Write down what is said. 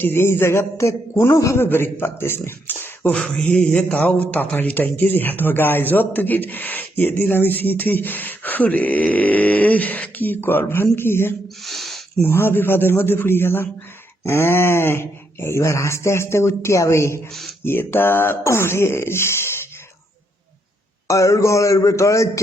এই জায়গাতে কোনোভাবে ব্রেক পাচ্ছিস না। ওহ, এ তাও তাড়াতাড়ি টাইমতেছি, এত গায়ে জ্বর তো কি। এদিন আমি শীত হই রে, কি করবান কি, হ্যাঁ, মহা বিপদের মধ্যে পড়ে গেলাম। হ্যাঁ, এইবার আস্তে আস্তে উঠতে হবে। এটা ওরে, আর ঘরের ভেতরে।